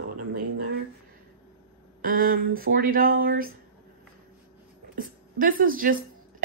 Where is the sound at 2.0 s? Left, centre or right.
Right.